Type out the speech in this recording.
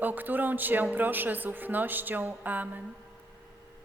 O którą Cię proszę z ufnością. Amen.